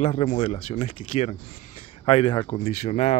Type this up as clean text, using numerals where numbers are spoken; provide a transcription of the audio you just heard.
Las remodelaciones que quieran. Aires acondicionados.